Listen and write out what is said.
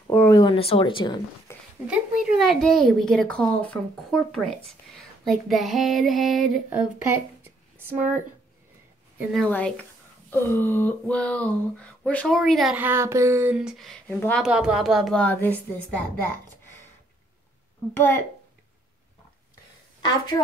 Or we wouldn't have sold it to him. And then later that day, we get a call from corporate, like the head of PetSmart. And they're like, oh, well, we're sorry that happened, and blah, blah, blah, blah, blah, this, this, that, that. But after